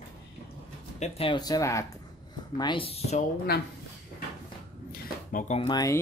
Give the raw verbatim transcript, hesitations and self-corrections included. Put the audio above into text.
Tiếp theo sẽ là máy số năm, một con máy.